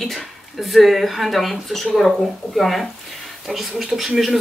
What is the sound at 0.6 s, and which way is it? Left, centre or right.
Speech, centre.